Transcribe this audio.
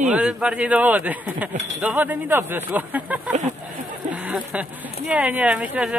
Bardziej do wody. Do wody mi dobrze szło. Nie, myślę, że